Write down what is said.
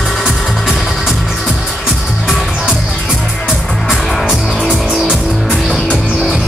(no speech)